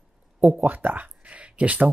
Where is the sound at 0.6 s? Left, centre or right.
Right.